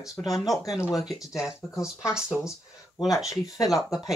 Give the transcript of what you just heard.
But I'm not going to work it to death because pastels will actually fill up the